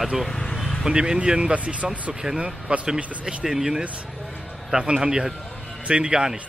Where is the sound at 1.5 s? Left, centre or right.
Right.